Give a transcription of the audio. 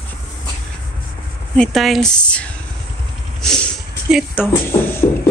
May tiles. Ito.